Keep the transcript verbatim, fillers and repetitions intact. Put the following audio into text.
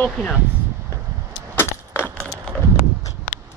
Stalking us.